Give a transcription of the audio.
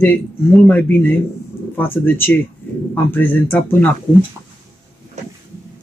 Mult mai bine față de ce am prezentat până acum.